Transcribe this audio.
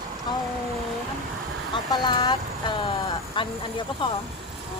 เอาปลาร้าอันเดียวก็พอ